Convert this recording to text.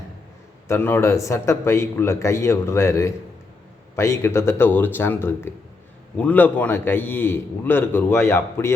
தன்னோட சட்டை பைக்குள்ளே கையை விடுறாரு. பை கிட்டத்தட்ட ஒரு சான் இருக்குது. உள்ளே போன கை உள்ளே இருக்க ரூபாயை அப்படியே.